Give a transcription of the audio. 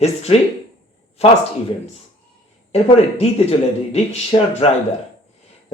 History, past events. এরপরে ডিতে চলে আসি, রিক্সা ড্রাইভার।